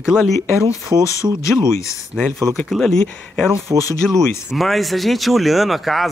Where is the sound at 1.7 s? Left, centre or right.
Left.